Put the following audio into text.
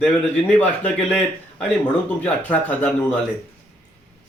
देवेंद्रजींनी भाषणं केलेत आणि म्हणून तुमचे 18 खासदार निवडून आलेत.